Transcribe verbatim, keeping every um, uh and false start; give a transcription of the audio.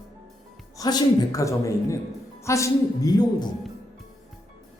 화신백화점에 있는 화신 미용부.